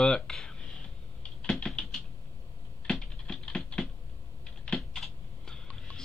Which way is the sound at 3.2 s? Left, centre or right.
Centre.